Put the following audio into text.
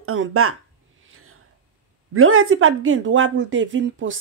Anba. Blondedy pat gen dwa pou l te vin poste.